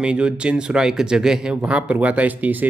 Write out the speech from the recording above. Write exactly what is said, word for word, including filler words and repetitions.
में जो चिनसुरा एक जगह है वहां पर हुआ था। इस